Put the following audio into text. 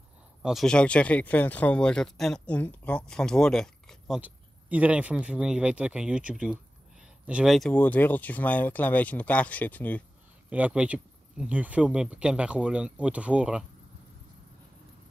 Want hoe zou ik zeggen, ik vind het gewoon wel dat en onverantwoordelijk. Want iedereen van mijn familie weet dat ik aan YouTube doe. En ze weten hoe het wereldje voor mij een klein beetje in elkaar zit nu. Nu dat ik een beetje nu veel meer bekend ben geworden dan ooit tevoren.